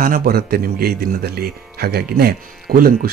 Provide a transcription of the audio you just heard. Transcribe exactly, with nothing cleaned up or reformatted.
ಬರುತ್ತೆ ನಿಮಗೆ ಈ ದಿನದಲ್ಲಿ. ಹಾಗಾಗಿನೇ ಕೂಲಂಕುಷ.